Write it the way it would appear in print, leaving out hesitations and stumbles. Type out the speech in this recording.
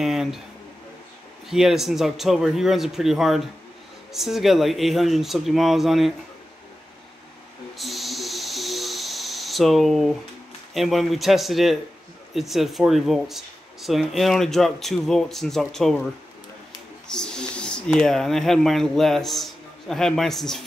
And he had it since October. He runs it pretty hard. This has got like 800 and something miles on it. So, and when we tested it, it said 40 volts. So it only dropped 2 volts since October. Yeah, and I had mine less. I had mine since